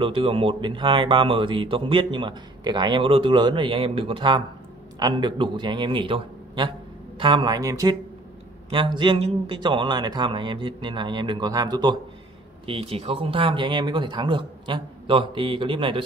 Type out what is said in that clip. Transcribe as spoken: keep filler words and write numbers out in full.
Đầu tư vào một đến hai, ba M gì tôi không biết, nhưng mà kể cả anh em có đầu tư lớn thì anh em đừng có tham, ăn được đủ thì anh em nghỉ thôi nhá. Tham là anh em chết nhá. Riêng những cái trò online này tham là anh em chết, nên là anh em đừng có tham giúp tôi. Thì chỉ có không tham thì anh em mới có thể thắng được nhá. Rồi thì clip này tôi.